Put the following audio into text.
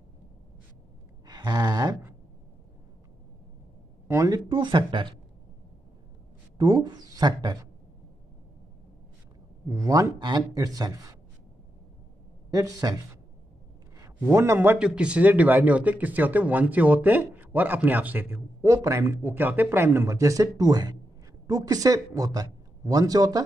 have only two factor, one and itself. वो number जो किसी से डिवाइड नहीं होते, किससे होते? वन से होते और अपने आप से होते, वो प्राइम, वो क्या होते हैं? Prime number. जैसे 2 है, 2 किससे होता है? 1 से होता है।